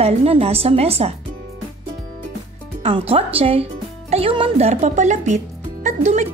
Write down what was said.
Na nasa mesa. Ang kotse ay umandar papalapit at dumikit.